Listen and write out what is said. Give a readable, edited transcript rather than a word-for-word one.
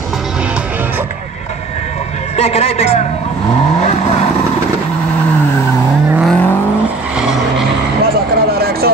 Tehkö näiteks. Vasak rada.